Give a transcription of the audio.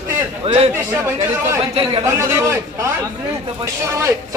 3645 रुपये, 50 रुपये, हा? 500 रुपये.